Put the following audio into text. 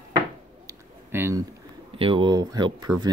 And it will help prevent